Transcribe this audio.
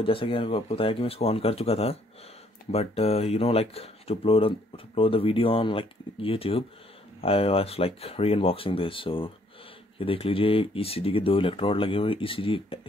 जैसा कि मैंने आपको बताया कि मैं इसको ऑन कर चुका था, but you know like to upload the video on like YouTube, I was like re-unboxing this. So ये देख लीजिए, ECG के दो इलेक्ट्रोड लगे हुए, ECG।